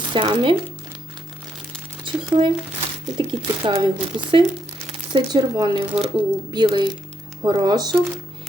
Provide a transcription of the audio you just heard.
Самі чехли. І такі цікаві гуси. Це червоний, білий горошок.